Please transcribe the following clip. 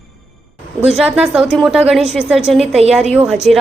ગુજરાતના સૌથી મોટા ગણેશ વિસર્જનની તૈયારીઓ હજીરા.